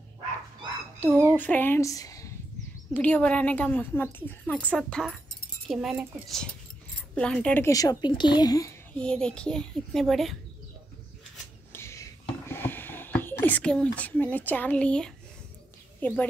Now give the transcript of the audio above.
तो friends, video बनाने का मकसद था कि मैंने कुछ प्लांटेड के शॉपिंग किए हैं। ये देखिए इतने बड़े, इसके मैंने 4 लिए, ये बड़े।